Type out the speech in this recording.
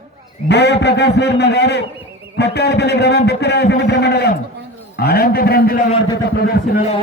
బోయ ప్రకాష్ వర్మ గారు, కొట్టాలపల్లి గ్రామం, బుక్కరాయ సముద్ర మండలం, అనంతపురం జిల్లా వారి జత ప్రదర్శనలో.